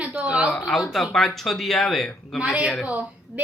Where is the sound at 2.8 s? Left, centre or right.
Right.